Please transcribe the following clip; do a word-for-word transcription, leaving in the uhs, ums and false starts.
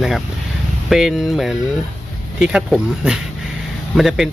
นะครับ เป็นเหมือน ที่คาดผม มันจะเป็น